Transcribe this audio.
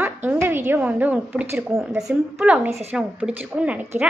இந்த வீடியோ வந்து உங்களுக்கு பிடிச்சிருக்கும், இந்த சிம்பிள் ஆர்கனைசேஷன் உங்களுக்கு பிடிச்சிருக்கும்னு நினைக்கிறேன்.